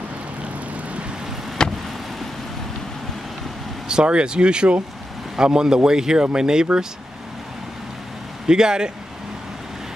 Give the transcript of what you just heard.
Sorry, as usual, I'm on the way here of my neighbors. You got it.